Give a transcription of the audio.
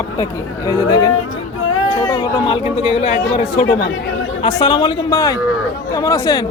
কি এই যে দেখেন ছোট ছোট মাল, কিন্তু এগুলো একেবারে ছোট মাল। আসসালামু আলাইকুম ভাই, কেমন আছেন?